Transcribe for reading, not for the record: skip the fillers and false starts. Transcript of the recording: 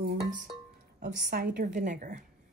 Of cider vinegar.